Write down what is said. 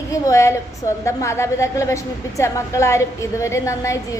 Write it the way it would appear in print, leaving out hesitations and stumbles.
പോയാലും സ്വന്തം മാതാപിതാക്കളെ വിഷമിപ്പിച്ച മക്കളാരും ഇതുവരെ നന്നായി.